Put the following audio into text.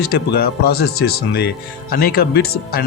స్టెప్గా process చేస్తుంది. అనేక bits and.